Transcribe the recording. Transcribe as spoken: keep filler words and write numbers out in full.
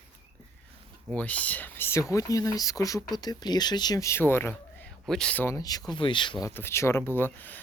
Ось. Сьогодні я навіть скажу, потепліше, ніж вчора. Хоч сонечко вийшло, а то вчора було.